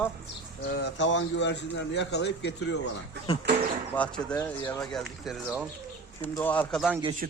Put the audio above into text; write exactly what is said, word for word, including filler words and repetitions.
E, tavan güvercinlerini yakalayıp getiriyor bana. Bahçede yeme geldikleri zaman. Şimdi o arkadan geçit.